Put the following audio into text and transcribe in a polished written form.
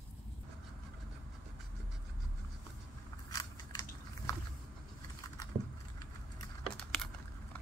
(no speech)